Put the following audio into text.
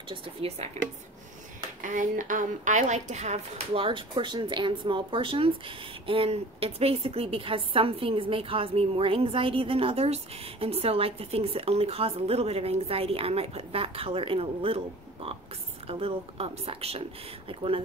Just a few seconds. And I like to have large portions and small portions, and it's basically because some things may cause me more anxiety than others, and so like the things that only cause a little bit of anxiety, I might put that color in a little box, a little section, like one of